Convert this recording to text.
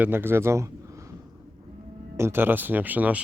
Jednak zjedzą. Interesu nie przynoszą.